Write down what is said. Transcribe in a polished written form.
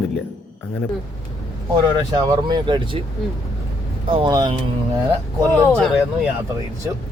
അങ്ങനെ ഓരോരോ ഷവർമയൊക്കെ അടിച്ച് നമ്മളങ്ങനെ കൊല്ലം ചിറയെന്ന് യാത്ര തിരിച്ചു.